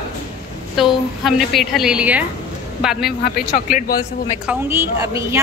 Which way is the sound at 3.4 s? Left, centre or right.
Left.